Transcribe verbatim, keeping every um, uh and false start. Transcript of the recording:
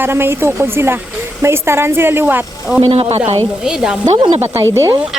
Para may itukod sila. May istaran sila liwat. Oh, may nangapatay. Damo eh, damo. Damo na patay de?